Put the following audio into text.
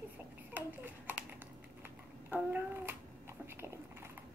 I'm so excited. Oh no. I'm just kidding.